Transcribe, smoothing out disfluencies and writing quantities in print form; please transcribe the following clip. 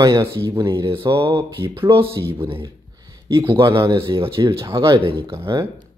마이너스 2분의 1에서 b 플러스 2분의 1. 이 구간 안에서 얘가 제일 작아야 되니까.